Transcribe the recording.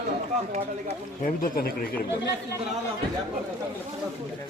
हे बी दुकान इकडे इकडे.